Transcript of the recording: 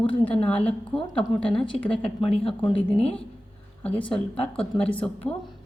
3ರಿಂದ 4 ಟೊಮೊಟೊನ ಚಿಕ್ಕದಾಗಿ ಕಟ್ ಮಾಡಿ ಹಾಕ್ಕೊಂಡಿದ್ದೀನಿ. ಹಾಗೆ ಸ್ವಲ್ಪ ಕೊತ್ತಂಬರಿ ಸೊಪ್ಪು.